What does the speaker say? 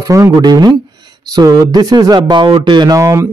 Afternoon, good evening. So this is about,